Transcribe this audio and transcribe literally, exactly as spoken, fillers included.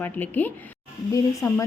వాటికి. దీనికి సంబంధించి.